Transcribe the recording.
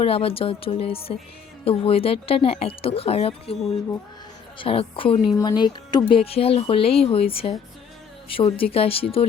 আবার জ্বর চলে এসেছে। তো ওয়েদারটা না এত খারাপ কি বলবো, সারাক্ষণই মানে একটু বেখেয়াল হলেই হয়েছে, সর্দি কাশি তো।